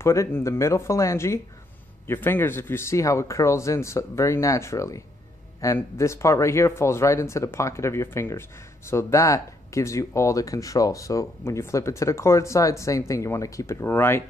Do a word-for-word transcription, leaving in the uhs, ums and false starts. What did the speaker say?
Put it in the middle phalange. Your fingers, if you see how it curls in so very naturally. And this part right here falls right into the pocket of your fingers. So that gives you all the control. So when you flip it to the chord side, same thing. You want to keep it right